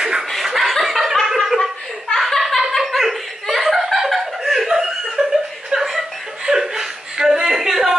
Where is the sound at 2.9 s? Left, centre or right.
Centre.